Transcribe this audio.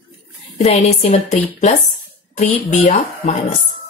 ഇത് അയണൈസ് ചെയ്യുമ്പോൾ 3 plus 3 Br minus.